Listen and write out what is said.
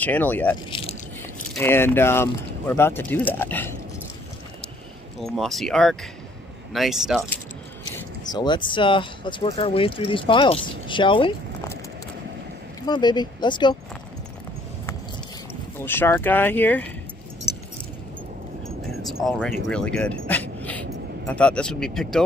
Channel yet, and we're about to do that. Little mossy ark, nice stuff. So let's work our way through these piles, shall we? Come on, baby, let's go. Little shark eye here. Man, it's already really good. I thought this would be picked over.